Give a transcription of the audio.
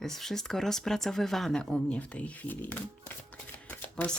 To jest wszystko rozpracowywane u mnie w tej chwili. Bo